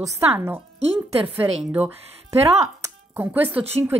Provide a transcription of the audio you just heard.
Stanno interferendo, però con questo 5